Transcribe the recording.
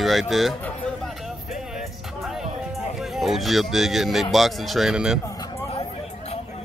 Right there. OG up there getting their boxing training in.